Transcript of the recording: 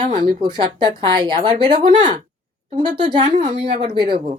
আমি প্রসাদটা খাই, আবার বেরোবো না, তোমরা তো জানো আমি আবার বেরোবো।